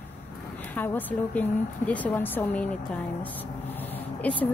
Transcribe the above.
I was looking this one so many times. It's